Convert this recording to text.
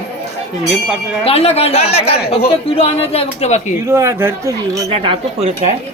Name काढतो जरा. काढला काढला, फक्त किलो आणायचा आहे फक्त बाकी. किलो धरतो मी, जातो परत काय.